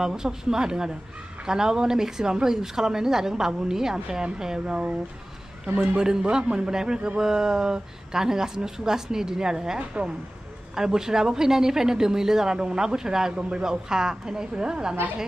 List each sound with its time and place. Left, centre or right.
0.0 s a woman's voice: centre
5.9 s a man's voice: centre